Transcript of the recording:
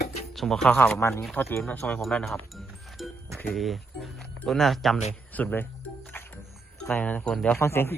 ส่งมาคร่าวๆประมาณนี้พ่อเจมส์ส่งให้ผมได้นะครับ โอเค รถน่าจำเลยสุดเลย ได้นะทุกคนเดี๋ยวฟังเสียง